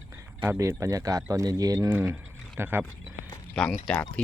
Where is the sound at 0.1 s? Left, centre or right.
Centre.